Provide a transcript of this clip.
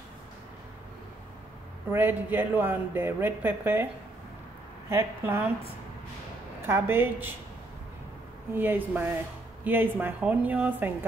Red, yellow, and red pepper, eggplant, cabbage. Here is my onions and.